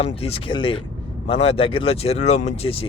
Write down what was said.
తీసుకెళ్ళి మనం దగ్గరలో చెరువులో ముంచేసి.